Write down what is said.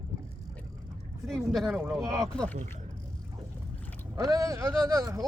쓰레기 봉다리 하나 올라온다. 와, 크다. 아니, 아니, 아니, 아니.